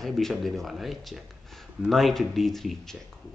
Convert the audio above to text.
है, बिशप देने वाला है check, night D3 check.